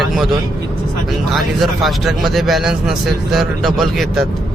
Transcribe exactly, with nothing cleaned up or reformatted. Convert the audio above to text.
मधून आणि जर फास्टॅगमध्ये बॅलन्स नसेल तर डबल घेतात.